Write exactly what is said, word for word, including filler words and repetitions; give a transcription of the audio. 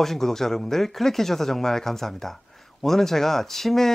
오신 구독자 여러분들 클릭해 주셔서 정말 감사합니다. 오늘은 제가 치매